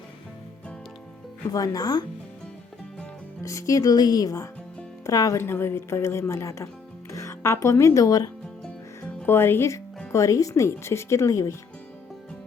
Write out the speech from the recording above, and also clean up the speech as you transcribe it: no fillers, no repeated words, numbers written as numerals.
Вона шкідлива. Правильно ви відповіли, малята. А помідор корисний чи шкідливий?